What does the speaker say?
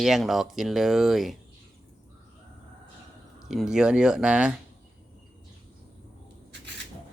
แย่งหรอกกินเลย กินเยอะๆนะ